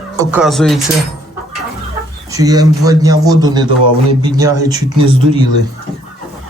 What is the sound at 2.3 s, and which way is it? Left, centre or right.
Speech, centre.